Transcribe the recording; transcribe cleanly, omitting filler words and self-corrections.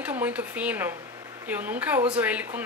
Muito, muito fino. Eu nunca uso ele com